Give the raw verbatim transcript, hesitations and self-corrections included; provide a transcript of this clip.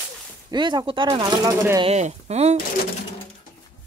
왜 자꾸 따라 나갈라 그래? 응?